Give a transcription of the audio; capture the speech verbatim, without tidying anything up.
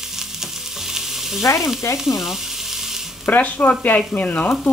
Жарим пять минут. Прошло пять минут.